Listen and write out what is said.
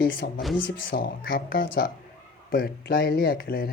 ปี 2022 ครับ ก็จะเปิดไล่เลี่ยกันเลย